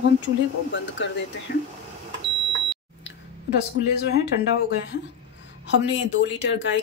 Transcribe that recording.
हम चूल्हे को बंद कर देते हैं। रसगुल्ले जो हैं ठंडा हो गए हैं। हमने 2 लीटर गाय।